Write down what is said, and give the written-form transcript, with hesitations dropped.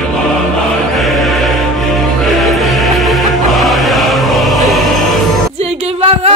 Che Guevara.